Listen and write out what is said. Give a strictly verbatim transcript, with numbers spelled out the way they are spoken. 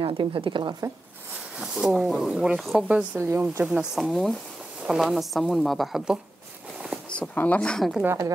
قاعدين بهديك الغرفة. والخبز اليوم جبنا الصمون، والله أنا الصمون ما بحبه، سبحان الله كل واحد.